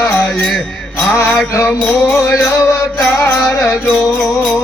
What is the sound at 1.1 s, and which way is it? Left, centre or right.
Music, left.